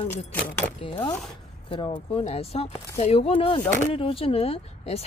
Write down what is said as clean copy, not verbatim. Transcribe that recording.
넣도록 할게요. 그러고 나서 자, 요거는 러블리 로즈는.